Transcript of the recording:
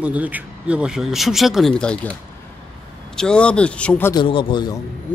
분들이 이거 보십시오. 이거 숲세권입니다. 이게 저 앞에 송파대로가 보여요.